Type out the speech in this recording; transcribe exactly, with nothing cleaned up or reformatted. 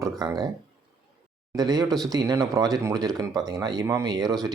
இருக்காங்க. இந்த லேஅவுட்டை சுற்றி என்னென்ன ப்ராஜெக்ட் முடிஞ்சிருக்குன்னு பார்த்தீங்கன்னா, இமாமி ஏரோசிட்டி.